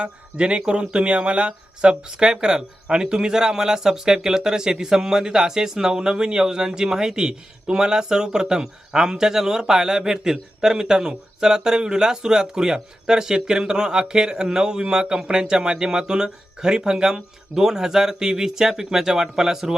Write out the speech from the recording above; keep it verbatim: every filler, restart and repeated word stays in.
जेणेकरून तुम्ही आम्हाला सबस्क्राईब कराल आणि तुम्ही जर आम्हाला सबस्क्राईब केलं तर शेती संबंधित असेच नवनवीन योजनांची माहिती तुम्हाला सर्वप्रथम आमच्या चॅनलवर पाहायला भेटतील. तर मित्रांनो, चला तर व्हिडिओला सुरुवात करूया. तर शेतकरी मित्रांनो, अखेर नऊ विमा कंपन्यांच्या माध्यमातून खरीप हंगाम दोन हजार तेवीसच्या पीक विम्याच्या वाटपाला सुरुवात.